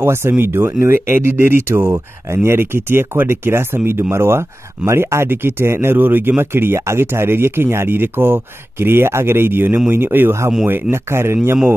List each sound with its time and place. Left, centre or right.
0.0 s speech: right